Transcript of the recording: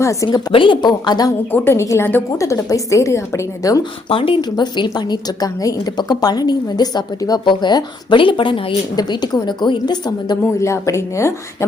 அசிங்க, வெளியில போ, அதான் உன் கூட்டம் நிகில், அந்த கூட்டத்தோட போய் சேரு அப்படின்னதும் பாண்டியன் ரொம்ப ஃபீல் பண்ணிட்டு இருக்காங்க. இந்த பக்கம் பழனியும் வந்து சப்போர்ட்டிவா போக, வெளியில பட நாயே, இந்த வீட்டுக்கு உனக்கும் எந்த சம்மந்தமும் இல்லை அப்படின்னு.